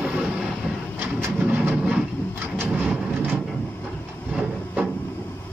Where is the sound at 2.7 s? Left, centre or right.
Centre.